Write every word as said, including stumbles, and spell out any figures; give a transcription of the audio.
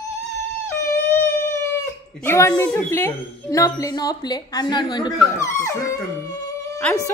You want me to play? No play, no play. I'm not going to play. Circle. I'm so.